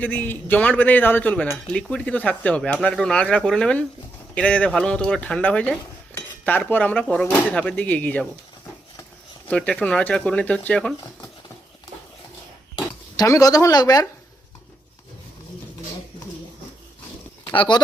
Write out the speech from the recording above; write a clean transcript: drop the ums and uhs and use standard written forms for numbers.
যদি জমাট বেঁধে যায় তাহলে চলবে না, লিকুইড কিন্তু থাকতে হবে। আপনারা একটু নাড়াচাড়া করে নেবেন, এটা যাতে ভালো মতো করে ঠান্ডা হয়ে যায়। তারপর আমরা পরবর্তী ধাপের দিকে এগিয়ে যাব। তো এটা একটু নাড়াচাড়া করে নিতে হচ্ছে এখন। ঠামি কতক্ষণ লাগবে আর? আর কত?